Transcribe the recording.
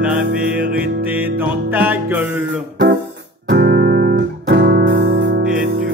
La vérité dans ta gueule. Et tu